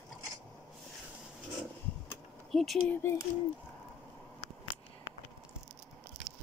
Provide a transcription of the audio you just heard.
YouTube.